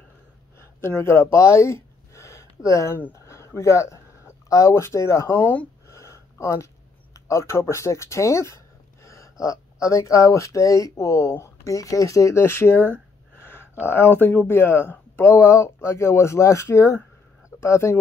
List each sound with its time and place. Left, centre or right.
0.7 s speech: left
5.3 s speech: left
5.9 s a sound: left
7.2 s speech: left